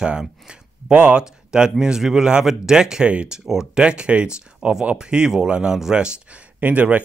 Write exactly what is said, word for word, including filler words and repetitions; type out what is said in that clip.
But that means we will have a decade or decades of upheaval and unrest in the.